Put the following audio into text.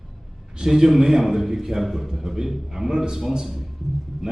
সেই জন্যই আমাদেরকে খেয়াল করতে হবে, আমরা রেসপন্সিবল।